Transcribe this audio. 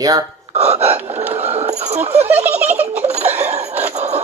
Here.